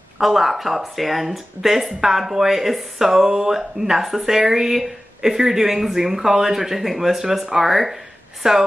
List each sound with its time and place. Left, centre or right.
0.2 s speech: centre
7.4 s speech: centre
7.7 s a woman's voice: centre